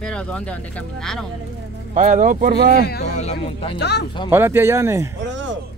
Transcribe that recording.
¿Pero dónde? ¿Dónde caminaron? Vaya dos, por favor. Toda la montaña cruzamos. Hola, tía Yane. Hola, dos.